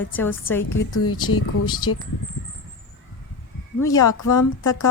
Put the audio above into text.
Ось цей квітуючий кущик. Ну, як вам така?